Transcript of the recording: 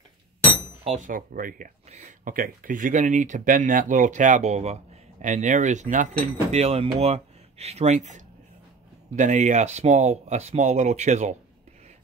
Also right here. Okay, because you're going to need to bend that little tab over, and there is nothing feeling more strength than a small little chisel.